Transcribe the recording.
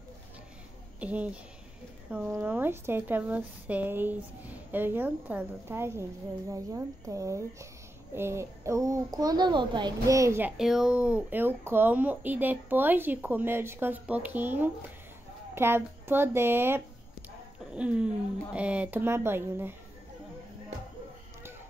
Gente, eu não mostrei pra vocês eu jantando, tá, gente? Eu já jantei. Quando eu vou pra igreja, eu como e depois de comer eu descanso um pouquinho pra poder tomar banho, né?